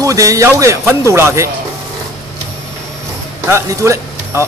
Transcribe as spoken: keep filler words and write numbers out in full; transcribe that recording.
土地要给分多了去。啊，你做嘞。好。